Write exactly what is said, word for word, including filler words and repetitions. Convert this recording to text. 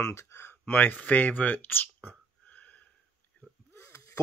My favourite.